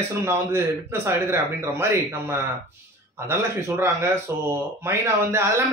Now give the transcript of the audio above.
நான் வந்து விட்னஸாக எடுக்கிறேன் அப்படின்ற மாதிரி நம்ம தனலட்சுமி சொல்கிறாங்க. ஸோ மைனா வந்து அதெல்லாம்.